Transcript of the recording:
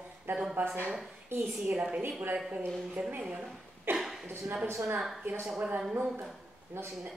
date un paseo y sigue la película después del intermedio, ¿no? Entonces una persona que no se acuerda nunca, no.